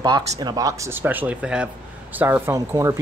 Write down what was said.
Box in a box, especially if they have styrofoam corner